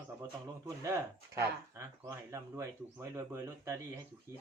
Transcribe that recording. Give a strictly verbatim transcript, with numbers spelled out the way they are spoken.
ก็บ่ต้องลงทุนเด้อ ครับ อ่ะขอให้ร่ำรวยถูกหวยรวยเบอร์ลอตเตอรี่ให้สุขี